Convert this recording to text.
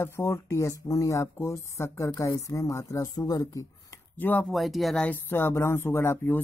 4 teaspoon ही आपको शक्कर का इसमें मात्रा शुगर की, जो आप वाइट या rice brown sugar आप यूज।